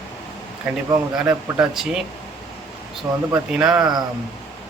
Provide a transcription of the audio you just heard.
கண்டிப்பாக உங்களுக்கு ஆர்டர் போட்டாச்சு. ஸோ வந்து பார்த்தீங்கன்னா.